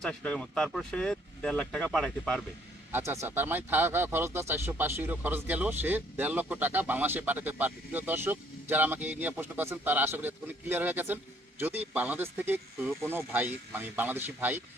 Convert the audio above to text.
400 টাকার মতো। তারপর সে 1.5 লাখ টাকা পাঠাইতে পারবে। আচ্ছা আচ্ছা, তার মানে থাকা খাওয়া খরচ দা 400-500 ইউরো খরচ গেল, সে 1.5 লক্ষ টাকা বাংলাদেশে পাঠাতে পারবে। প্রিয় দর্শক, যারা আমাকে এই নিয়ে প্রশ্ন করছেন তারা আশা করি এতক্ষণ ক্লিয়ার হয়ে গেছেন। যদি বাংলাদেশ থেকে কোনো ভাই, মানে বাংলাদেশি ভাই